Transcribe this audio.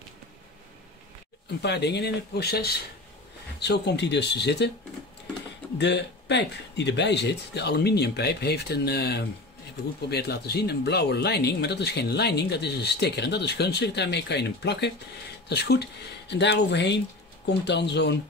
Een paar dingen in het proces. Zo komt hij dus te zitten. De pijp die erbij zit, de aluminiumpijp, heeft een, even goed probeer te laten zien, een blauwe lining. Maar dat is geen lining, dat is een sticker. En dat is gunstig, daarmee kan je hem plakken. Dat is goed. En daaroverheen komt dan zo'n